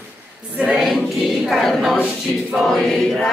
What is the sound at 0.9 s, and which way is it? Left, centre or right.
Choir, centre.